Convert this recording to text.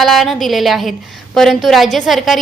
दिलेले आहेत, परंतु राज्य सरकार.